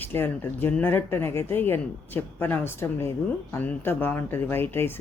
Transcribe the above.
Level ఉంటుంది. జొన్న రొట్టె నాకైతే ఇక చెప్పనవసరం లేదు, అంత బాగుంటుంది. White rice.